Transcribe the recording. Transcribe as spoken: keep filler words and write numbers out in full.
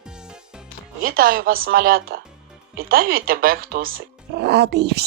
Вітаю вас, малята! Вітаю і тебе, Хтусик. Радий.